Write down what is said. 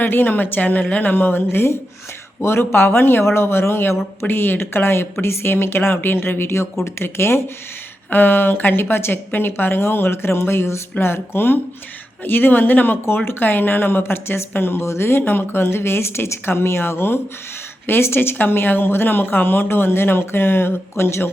Already நம்ம சேனலில் நம்ம வந்து ஒரு பவன் எவ்வளோ வரும், எப்படி எடுக்கலாம், எப்படி சேமிக்கலாம் அப்படின்ற வீடியோ கொடுத்துருக்கேன். கண்டிப்பாக செக் பண்ணி பாருங்கள், உங்களுக்கு ரொம்ப யூஸ்ஃபுல்லாக இருக்கும். இது வந்து நம்ம கோல்டு காயினாக நம்ம பர்ச்சேஸ் பண்ணும்போது நமக்கு வந்து வேஸ்டேஜ் கம்மியாகும். வேஸ்டேஜ் கம்மியாகும்போது நமக்கு அமௌண்ட்டும் வந்து நமக்கு கொஞ்சம்.